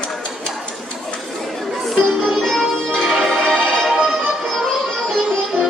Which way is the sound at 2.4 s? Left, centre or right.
Centre.